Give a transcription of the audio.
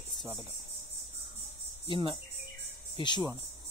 സ്വാഗതം. ഇന്ന് വിഷുവാണ്.